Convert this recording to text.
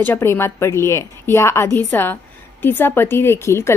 त्याच्या प्रेमात पडली आहे. या आधीचा तिचा पती देखील.